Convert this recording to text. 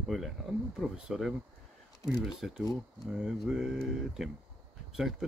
Eulera. On był profesorem Uniwersytetu w Sankt.